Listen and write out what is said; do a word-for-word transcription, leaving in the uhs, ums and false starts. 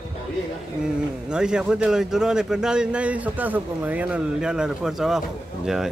Mm, nos dice ajusten los cinturones, pero nadie, nadie hizo caso, como ya no ya el aeropuerto abajo. Ya.